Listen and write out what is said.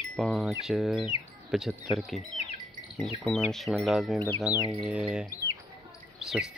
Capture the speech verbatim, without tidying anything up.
पाँच पचहत्तर की। कमेंट्स में लाजमी बताना ये सस्ती।